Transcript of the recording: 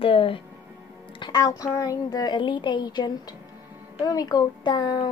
The Alpine, the Elite Agent. And then we go down.